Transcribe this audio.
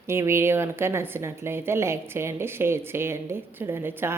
ఈ వీడియో కనుక నచ్చినట్లయితే లైక్ చేయండి, షేర్ చేయండి. చూడండి, చాలా.